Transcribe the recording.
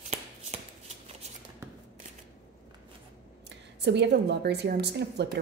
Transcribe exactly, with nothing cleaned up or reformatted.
So we have the Lovers here. I'm just gonna flip it